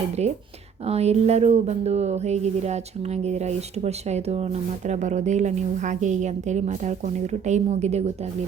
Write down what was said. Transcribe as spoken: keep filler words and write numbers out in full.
ಎಲ್ಲರೂ ಬಂದು ಹೇಗಿದ್ದೀರಾ, ಚೆನ್ನಾಗಿದ್ದೀರಾ, ಎಷ್ಟು ವರ್ಷ ಆಯಿತು ನಮ್ಮ ಹತ್ರ ಬರೋದೇ ಇಲ್ಲ ನೀವು, ಹಾಗೆ ಹೀಗೆ ಅಂತೇಳಿ ಮಾತಾಡ್ಕೊಂಡಿದ್ರು. ಟೈಮ್ ಹೋಗಿದ್ದೇ ಗೊತ್ತಾಗಲಿಲ್ಲ.